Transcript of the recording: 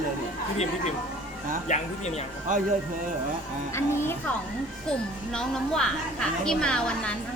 พี่พิมพ์พี่พิมพ์ ฮะ ยังพี่พิมพ์ยัง อ๋อเยอะเธอเหรออ่า อันนี้ของกลุ่มน้องน้ำหวานค่ะ ที่มาวันนั้นทั้ง